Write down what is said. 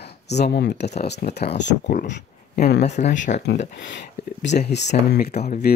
zaman müddəti arasında tənasüb qurulur. Yəni məsələnin şərtində bizə hissənin miqdarı verilir.